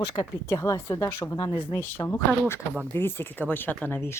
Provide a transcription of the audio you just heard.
Трошка підтягла сюди, щоб вона не знищила. Ну, хорош кабак, дивіться, які кабачата навішали.